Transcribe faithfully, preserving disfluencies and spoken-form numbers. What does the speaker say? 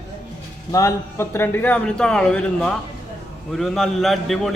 നാൽപ്പത്തിരണ്ട് ഗ്രാമിന് താഴെ വരുന്ന ഒരു നല്ല അടിപൊളി.